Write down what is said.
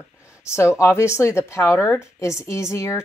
So obviously the powdered is easier.